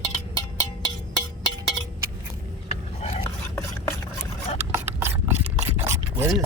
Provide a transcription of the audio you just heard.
Where is